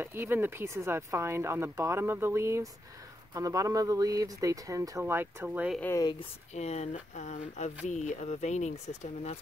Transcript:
Even the pieces I find on the bottom of the leaves, on the bottom of the leaves, they tend to like to lay eggs in a V of a veining system, and that's